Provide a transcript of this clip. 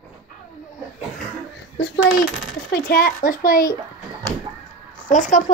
Let's go play.